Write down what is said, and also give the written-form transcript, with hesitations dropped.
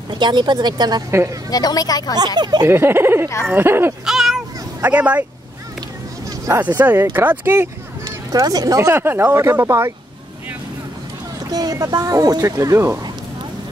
Regarde-les pas directement. No, don't make eye contact. Ok, bye. Ah, c'est ça, Krotsky? Cross it? No. No, Ok, bye bye. Ok, bye bye. Oh, check le gars.